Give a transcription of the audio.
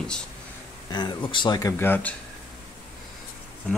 And it looks like I've got